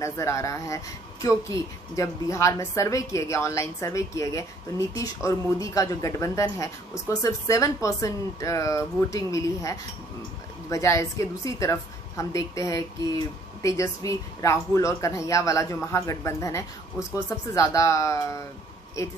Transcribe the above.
नजर आ रहा है, क्योंकि जब बिहार में सर्वे किए गए, ऑनलाइन सर्वे किए गए, तो नीतीश और मोदी का जो गठबंधन है उसको सिर्फ 7% वोटिंग मिली है। बजाय इसके दूसरी तरफ हम देखते हैं कि तेजस्वी, राहुल और कन्हैया वाला जो महागठबंधन है उसको सबसे ज़्यादा।